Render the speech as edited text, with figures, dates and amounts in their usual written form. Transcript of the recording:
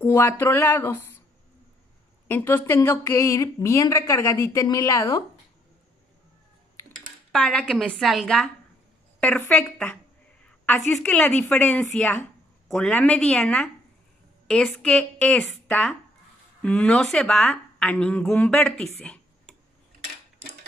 Cuatro lados. Entonces tengo que ir bien recargadita en mi lado para que me salga perfecta. Así es que la diferencia con la mediana es que esta no se va a ningún vértice.